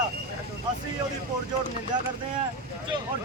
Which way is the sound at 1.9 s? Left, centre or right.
Centre.